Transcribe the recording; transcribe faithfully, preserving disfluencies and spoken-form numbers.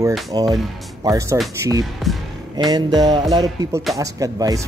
Work on, parts are cheap, and uh, a lot of people to ask advice.